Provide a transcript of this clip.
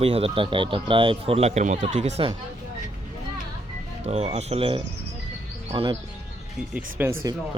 90,000 টাকা, এটা প্রায় 4 লাখের মতো, ঠিক আছে? তো আসলে অনেক এক্সপেন্সিভ।